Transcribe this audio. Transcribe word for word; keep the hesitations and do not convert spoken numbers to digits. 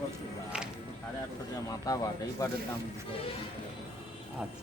সাড়ে আটশো টাকা মাথা বাট, এই পাটের দাম দুশো। আচ্ছা।